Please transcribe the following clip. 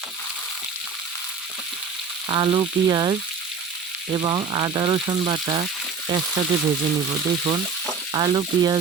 আলু, পেঁয়াজ এবং আদা রসুন বাটা একসাথে ভেজে নিব। দেখুন, আলু, পেঁয়াজ।